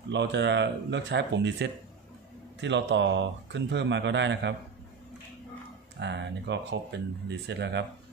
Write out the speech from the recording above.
เราจะเลือกใช้ปุ่มรีเซ็ต ที่เราต่อขึ้นเพิ่มมาก็ได้นะครับ นี่ก็ครบเป็นรีเซ็ตแล้วครับ